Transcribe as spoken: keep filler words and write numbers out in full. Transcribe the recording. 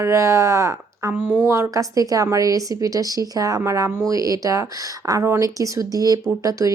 আম্মু আর কাছ থেকে আমার এই রেসিপিটা শিখা। আমার আম্মু এটা আরও অনেক কিছু দিয়ে পুরটা তৈরি।